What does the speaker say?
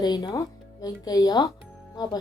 Venkaiah, Uma.